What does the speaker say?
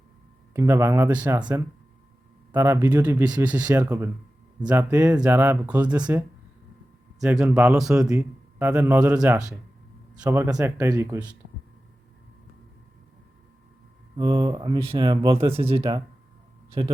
কিংবা বাংলাদেশে আছেন, তারা ভিডিওটি বেশি বেশি শেয়ার করবেন, যাতে যারা খুঁজতেছে যে একজন ভালো সৌদি তাদের নজরে যে আসে। সবার কাছে একটাই রিকোয়েস্ট। তো আমি বলতেছি যেটা, সেটা।